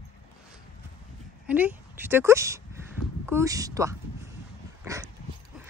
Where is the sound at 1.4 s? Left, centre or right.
Centre.